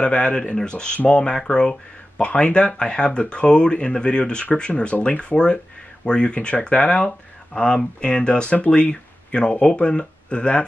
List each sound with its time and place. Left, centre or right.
0.0 s speech: centre